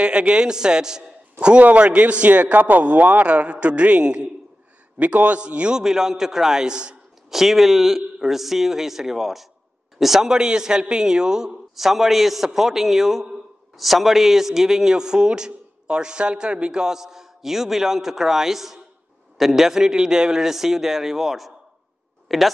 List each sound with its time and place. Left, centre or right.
0.0 s a man's voice: centre
1.4 s a man's voice: right
5.8 s a man's voice: centre
7.2 s a man's voice: centre
11.7 s a man's voice: centre